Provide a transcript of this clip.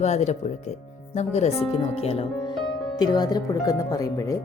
തിരുവാതിരപ്പുഴുക്ക് നമുക്ക് റെസിപ്പി നോക്കിയാലോ. തിരുവാതിരപ്പുഴുക്കെന്ന് പറയുമ്പോൾ